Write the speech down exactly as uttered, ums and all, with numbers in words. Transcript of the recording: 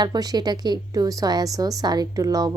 তারপর সেটাকে একটু সয়া সস আর একটু লবণ।